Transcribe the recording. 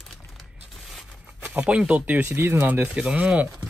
アポイントっていうシリーズなんですけども、